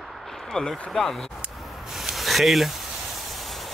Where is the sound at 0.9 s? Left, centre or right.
Centre.